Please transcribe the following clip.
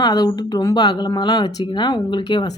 அதை விட்டுட்டு ரொம்ப அகலமாலாம் வச்சிங்கன்னா உங்களுக்கே.